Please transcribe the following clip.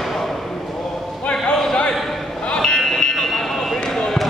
喂，9號仔，打。